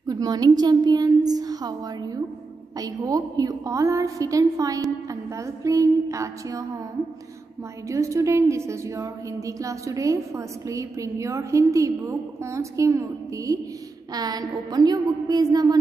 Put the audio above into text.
Good morning, champions. How are you? I hope you all are fit and fine and well playing at your home. My dear student, this is your Hindi class today. Firstly, bring your Hindi book on Murti and open your book page number.